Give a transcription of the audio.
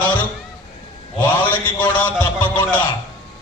వాళ్ళకి కూడా తప్పకుండా.